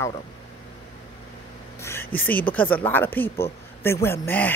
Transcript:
Them. You see, because a lot of people, they wear masks.